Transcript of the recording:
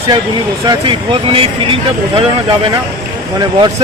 আর গুনি বসে আছে। ইট ওয়াজ মানে এই ফিলিংটা বোঝানো যাবে না, মানে।